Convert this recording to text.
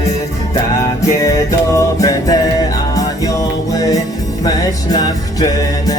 Takie dobre te anioły w myślach czyny.